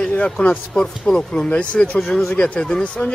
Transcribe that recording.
Akkonak Spor Futbol Okulu'ndayız. Siz de çocuğunuzu getirdiniz. Önce